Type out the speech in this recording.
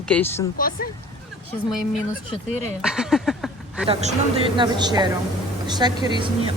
Ще з моїм мінус 4. Так, що нам дають на вечерю? Всякі різні.